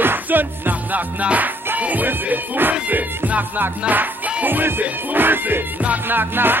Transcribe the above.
Son. Knock, knock, knock. Who is it? Who is it? Knock, knock, knock. Who is it? Who is it? Knock, knock, knock.